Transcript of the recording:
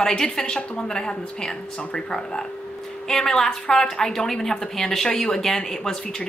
But I did finish up the one that I had in this pan, so I'm pretty proud of that. And my last product, I don't even have the pan to show you. Again, it was featured